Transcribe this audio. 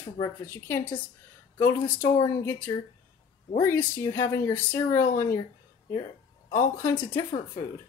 For breakfast. You can't just go to the store and get your... We're used to you having your cereal and your all kinds of different food.